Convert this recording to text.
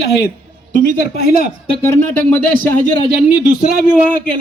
आहेत. तुम्ही जर पाहिलं तर कर्नाटकमध्ये शहाजीराजांनी दुसरा विवाह केला.